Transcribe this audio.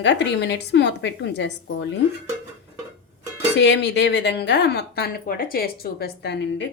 3 minutes మూత పెట్టి ఉంచేసుకోవాలి. Same ఇదే విధంగా మొత్తాన్ని కూడా చేసి చూపిస్తానండి.